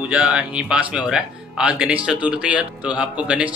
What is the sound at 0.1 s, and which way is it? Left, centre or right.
Speech, centre.